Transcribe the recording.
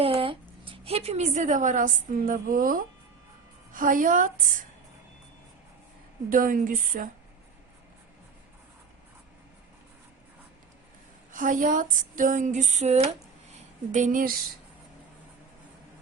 Hepimizde de var aslında bu. Hayat döngüsü. Hayat döngüsü denir.